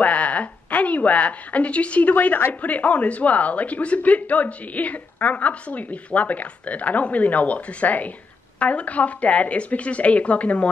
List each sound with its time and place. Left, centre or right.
0.0 s speech: left